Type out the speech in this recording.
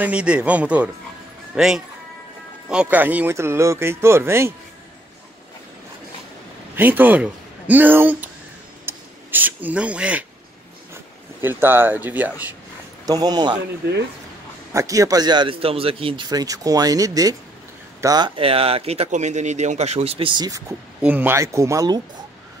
ND, vamos, Touro. Vem. Olha o carrinho muito louco aí, Touro, vem. Vem, Touro. Não. Não é. Ele tá de viagem. Então vamos lá. Aqui, rapaziada, estamos aqui de frente com a ND, tá? Quem tá comendo ND é um cachorro específico, o Michael Maluco.